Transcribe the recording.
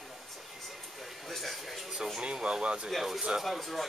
So meanwhile, as it loads up,